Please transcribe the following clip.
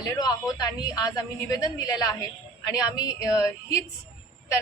आलेलो आहोत आणि आज आम्ही निवेदन दिलेलं आहे आणि आम्ही हीच.